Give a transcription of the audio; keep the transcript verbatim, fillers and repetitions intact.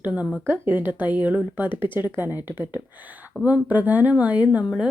നമുക്ക് ഇതിന്റെ തൈകൾ ഉൽപ്പാദിപ്പിച്ചെടുക്കാനായിട്ട് പറ്റും. അപ്പം പ്രധാനമായും നമ്മൾ.